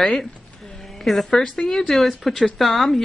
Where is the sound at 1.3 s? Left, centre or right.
Centre.